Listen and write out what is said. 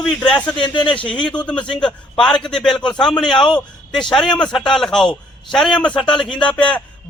وی ایڈریس دیندے نیں، شہید اودھم سنگھ پارک دے بالکل سامنے آؤ تے سرعام سٹہ لکھاؤ۔ سرعام سٹہ لکھیندا پیا۔